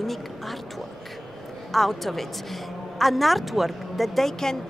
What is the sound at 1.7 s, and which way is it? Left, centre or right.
A woman's voice, centre.